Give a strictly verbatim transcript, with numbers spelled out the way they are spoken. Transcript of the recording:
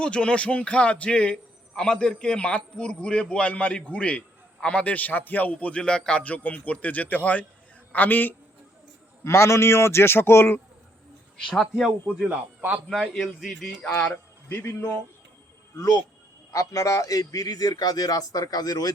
জনসংখ্যা যে আমাদেরকে মাতপুর ঘুরে, বোয়ালমারি ঘুরে আমাদের সাথিয়া উপজেলা কার্যক্রম করতে যেতে হয়। আমি মাননীয় যে সকল সাথিয়া উপজেলা, পাবনা এলজিডি আর বিভিন্ন লোক আপনারা এই ব্রিজের কাজে, রাস্তার কাজে রয়েছে।